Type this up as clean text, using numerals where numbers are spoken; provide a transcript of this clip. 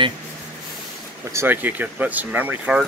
Looks like you could put some memory cards.